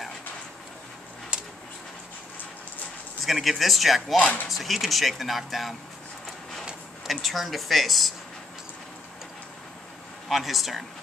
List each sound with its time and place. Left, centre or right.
3.3 s speech: centre
4.2 s speech: left
4.5 s speech: centre
7.1 s speech: centre
10.2 s speech: centre